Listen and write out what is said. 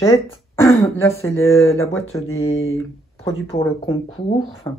Là, c'est la boîte des produits pour le concours. Enfin,